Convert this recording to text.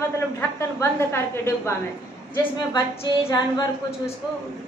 मतलब ढक्कन बंद करके डिब्बा में, जिसमें बच्चे जानवर कुछ उसको।